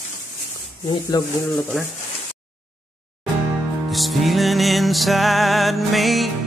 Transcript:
Yung itlog, niluluto na. This feeling inside me.